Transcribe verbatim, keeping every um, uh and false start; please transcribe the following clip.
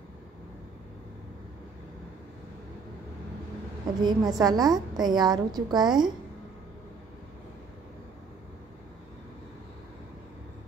अभी मसाला तैयार हो चुका है।